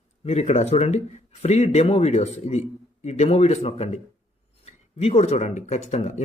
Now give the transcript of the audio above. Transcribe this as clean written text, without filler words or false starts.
మీరు ఇక్కడ చూడండి, free demo videos, ఈ డెమో వీడియోస్ నొక్కండి. ఇవి కూడా చూడండి ఖచ్చితంగా.